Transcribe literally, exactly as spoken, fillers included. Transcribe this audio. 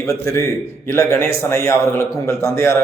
திரு இல கணேசன் ஐயா அவர்களுக்கும் உங்கள் தந்தையார்.